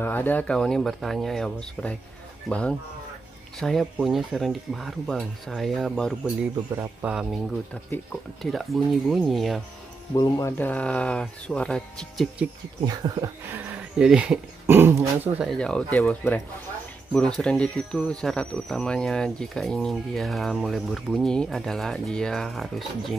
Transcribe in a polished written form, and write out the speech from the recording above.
Ada kawan yang bertanya ya bos Bray, "Bang, saya punya serendit baru bang, saya baru beli beberapa minggu, tapi kok tidak bunyi-bunyi ya, belum ada suara cik cik cik ciknya." Jadi langsung saya jawab ya bos Bray, burung serendit itu syarat utamanya jika ingin dia mulai berbunyi adalah dia harus